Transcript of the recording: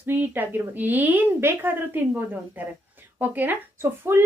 Sweet ಆಗಿರ್ಬೋದು, ಏನು ಬೇಕಾದರೂ ತಿನ್ಬೋದು ಅಂತಾರೆ, ಓಕೆನಾ? So full.